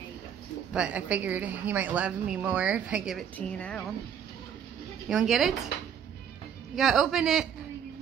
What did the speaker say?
But I figured he might love me more if I give it to you now. You want to get it? You gotta open it.